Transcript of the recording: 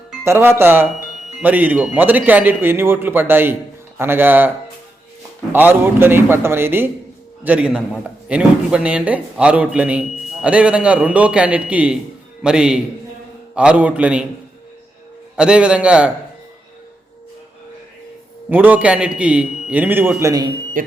తర్వాత మరి ఇదిగో మొదటి క్యాండిడేట్కు ఎన్ని ఓట్లు పడ్డాయి అనగా 6 ఓట్లని పట్టడం అనేది జరిగిందనమాట. ఎన్ని ఓట్లు పడినాయి అంటే 6 ఓట్లని. అదేవిధంగా రెండో క్యాండిడేట్కి మరి 6 ఓట్లని, అదేవిధంగా మూడో క్యాండిడేట్కి 8 ఓట్లని.